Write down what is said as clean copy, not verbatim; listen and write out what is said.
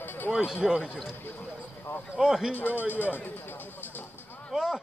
Oj, oj, oj. Oj, oj, oj.